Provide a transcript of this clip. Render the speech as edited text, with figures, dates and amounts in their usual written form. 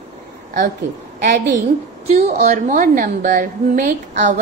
Okay, adding two or more number make our